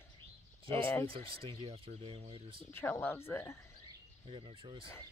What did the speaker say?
Janelle's feet are stinky after a day in waders. Trent loves it. I got no choice.